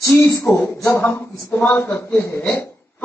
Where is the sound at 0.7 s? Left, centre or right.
Left.